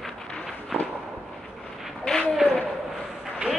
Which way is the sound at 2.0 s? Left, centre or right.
Centre.